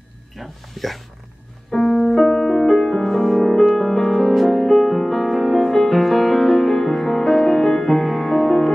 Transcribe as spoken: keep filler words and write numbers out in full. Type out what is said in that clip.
Yeah. Yeah.